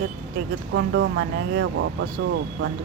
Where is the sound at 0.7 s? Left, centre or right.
Right.